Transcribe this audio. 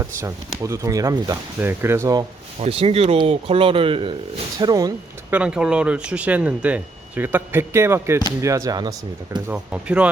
파티션 모두 동일합니다. 네, 그래서 신규로 컬러를 새로운 특별한 컬러를 출시했는데 저희가 딱 100개밖에 준비하지 않았습니다. 그래서